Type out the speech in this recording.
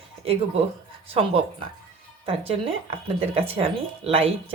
এগোবো সম্ভব না। তার জন্যে আপনাদের কাছে আমি লাইক।